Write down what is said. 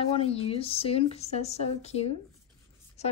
I want to use soon because they're so cute. So I